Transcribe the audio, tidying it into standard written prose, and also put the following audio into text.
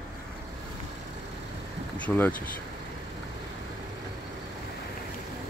Muszę lecieć.